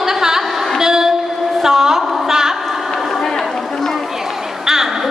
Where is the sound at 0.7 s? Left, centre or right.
Centre.